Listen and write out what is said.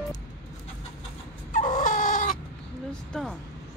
どうした？